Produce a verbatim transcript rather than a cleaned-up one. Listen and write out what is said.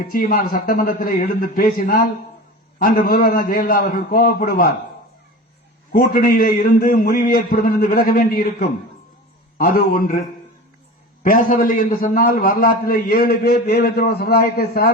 நிச்சயமாக சட்டமன்றத்தில் எழுந்து பேசினால் அன்று முதல்வர் ஜெயலலிதா அவர்கள் கோபப்படுவார். கூட்டணியிலே இருந்து முறிவு ஏற்படும் என்று விலக வேண்டியிருக்கும். அது ஒன்று. பேசவில்லை என்று சொன்னால் வரலாற்றிலே ஏழு பேர் தேவேந்திர சமுதாயத்தை சார்ந்த.